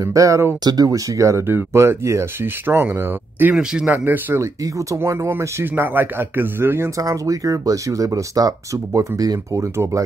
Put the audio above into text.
In battle to do what she gotta do. But yeah, she's strong enough. Even if she's not necessarily equal to Wonder Woman, she's not like a gazillion times weaker, but she was able to stop Superboy from being pulled into a black